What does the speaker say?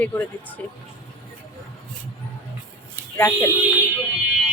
করে দিচ্ছি, রাখেন।